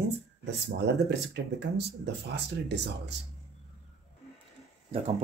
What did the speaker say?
The smaller the precipitate becomes, the faster it dissolves. The